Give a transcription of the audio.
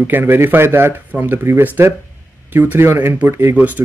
You can verify that from the previous step. Q3 on input A goes to